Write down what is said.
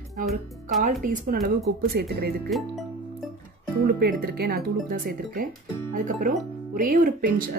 நான் ஒரு 1/4 டீஸ்பூன் அளவுக்கு உப்பு சேர்த்துக்கிறேன். இதுக்கு தூளுப்பு எடுத்திருக்கேன், நான் தூளுப்பு தான் சேர்த்துருக்கேன். அதுக்கப்புறம் ஒரே ஒரு பிஞ்ச்,